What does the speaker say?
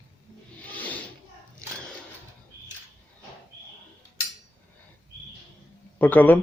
Bakalım.